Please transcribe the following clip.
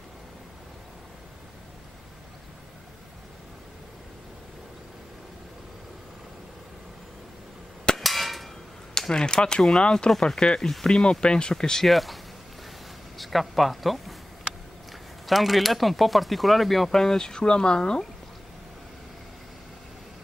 Ve ne faccio un altro perché il primo penso che sia scappato. C'è un grilletto un po' particolare, dobbiamo prenderci sulla mano.